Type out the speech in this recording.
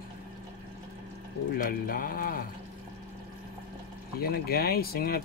Oh lala. Ayan na guys, ang